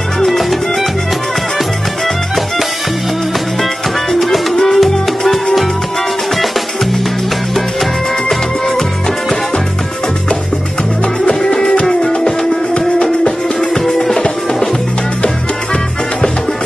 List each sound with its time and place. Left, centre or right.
0.4 s music: centre
4.1 s music: centre
11.3 s music: centre
13.0 s music: centre
15.2 s music: left